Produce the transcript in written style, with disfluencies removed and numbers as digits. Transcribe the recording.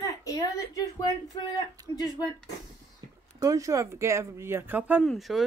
That air that just went through it just went. Go and show, get everybody your cup in and show.